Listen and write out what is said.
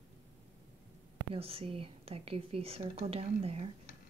You'll see that goofy circle down there.